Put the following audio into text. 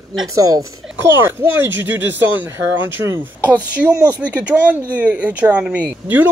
Himself. Clark, why did you do this on her on Truth? Cause she almost make a drawing on me. You know.